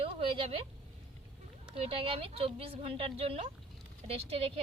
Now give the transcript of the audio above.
হয়ে যাবে। তো এটাকে আমি 24 ঘন্টার জন্য রেস্টে রেখে।